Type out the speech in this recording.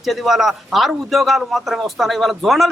ఇచ్చేది ఇవాళ 6 ఉద్యోగాలు మాత్రమే వస్తున్నాయి. ఇవాళ జోనల్.